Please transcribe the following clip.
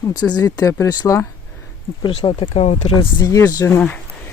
Оце звідти я прийшла. Прийшла така от роз'їжджена.